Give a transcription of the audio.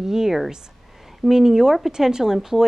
Years, meaning your potential employee.